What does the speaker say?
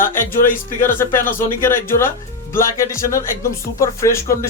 এক জোড়া স্পিকার আছে প্যানাসোনিকের, এক জোড়া ব্ল্যাক এডিশনের, একদম super fresh condition.